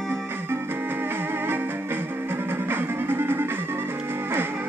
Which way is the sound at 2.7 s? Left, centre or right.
Right.